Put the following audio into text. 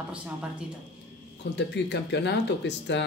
Prossima partita. Conta più il campionato questa